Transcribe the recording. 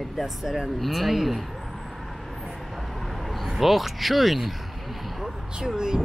Դասարանից, այո։ Ողջույն։ Ողջույն։